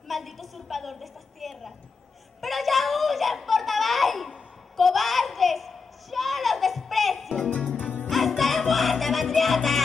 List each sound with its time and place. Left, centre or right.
0.1 s a sound: centre
7.4 s music: left
8.1 s music: centre